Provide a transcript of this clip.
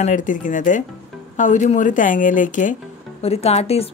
എടുത്തിരിക്കുന്നത്. ആ ഒരു മുറി തേങ്ങയിലേക്ക് ഒരു 1/4 ടീസ്പൂൺ.